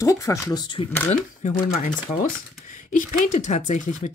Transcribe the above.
Druckverschlusstüten drin. Wir holen mal eins raus. Ich painte tatsächlich mit